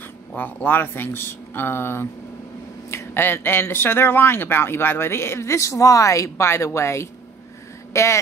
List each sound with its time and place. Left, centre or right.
0.4 s speech: left